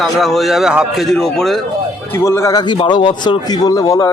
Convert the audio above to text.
কাঁকড়া হয়ে যাবে হাফ কেজির ওপরে। কি বললে কাকা, কি 12 বছর কি বললে বলো?